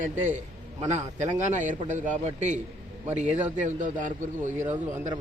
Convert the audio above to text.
అంటే మన తెలంగాణ ఏర్పడ్డది కాబట్టి మరి ఏదైతే ఉందో దాని కొరకు ఈరోజు అందరం.